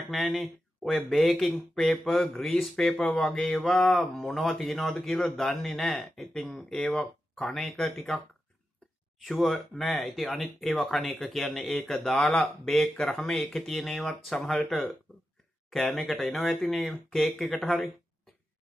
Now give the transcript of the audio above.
නෑනේ. ඔය baking paper, grease paper වගේ ඒවා මොනවා තියනවද කියලා දන්නේ නෑ. ඉතින් ඒවා කන එක ටිකක් ෂුවර් නෑ. ඉතින් අනිත් ඒවා කන එක කියන්නේ ඒක දාලා බේක් කරාම ඒකේ තියෙන ඒවත් සමහර විට කෑම එකට එනවා ඇතිනේ, කේක් එකට හරි.